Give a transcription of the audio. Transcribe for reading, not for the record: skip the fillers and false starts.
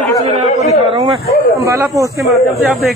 तस्वीरें आपको दिखा रहा हूँ मैं अम्बाला पोस्ट के माध्यम से। आप देख।